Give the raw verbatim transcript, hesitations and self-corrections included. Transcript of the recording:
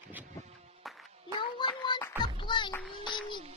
No one wants to play mini.